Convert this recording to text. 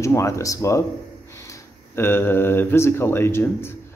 مجموعة أسباب. Physical agent.